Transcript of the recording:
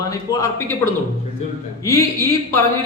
ഇപ്പോൾ അർപ്പിക്കപ്പെടുന്നുള്ളൂ. ഈ പറഞ്ഞ.